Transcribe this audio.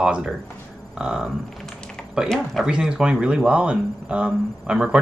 Compositor. But yeah, everything's going really well, and I'm recording.